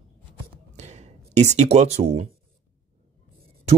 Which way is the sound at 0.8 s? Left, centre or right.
Right.